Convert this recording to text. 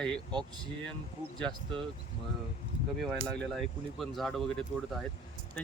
आहे. ऑक्सिजन खूप जास्त कमी व्हायला लागलेला आहे. कुणी पण झाड वगैरे तोडत आहेत.